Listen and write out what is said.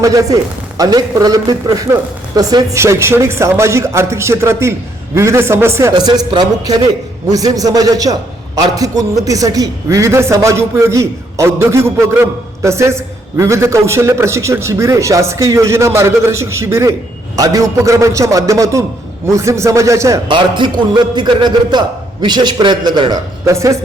समाजाचे अनेक प्रलंबित प्रश्न तसेच शैक्षणिक, सामाजिक, आर्थिक क्षेत्रातील विविध समस्या तसेच प्रामुख्याने मुस्लिम समाजाच्या आर्थिक उन्नतीसाठी विविध समाजोपयोगी औद्योगिक उपक्रम तसेच विविध कौशल्य प्रशिक्षण शिबिरे, शासकीय योजना मार्गदर्शक शिबिरे आदी उपक्रमांच्या माध्यमातून मुस्लिम समाजाच्या आर्थिक उन्नती करण्याकरिता विशेष प्रयत्न करणार. तसेच.